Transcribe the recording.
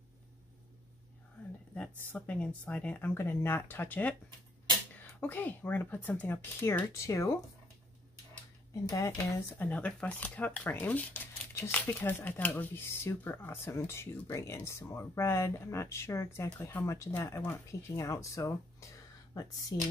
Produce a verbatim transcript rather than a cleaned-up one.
And that's slipping and sliding. I'm gonna not touch it. Okay, we're gonna put something up here too. And that is another fussy cut frame, just because I thought it would be super awesome to bring in some more red. I'm not sure exactly how much of that I want peeking out, so let's see.